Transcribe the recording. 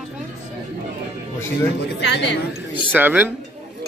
What's she say? 7. 7?